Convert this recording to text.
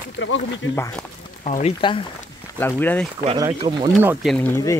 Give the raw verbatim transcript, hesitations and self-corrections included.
Va, ahorita la güira descuadra como no tienen idea.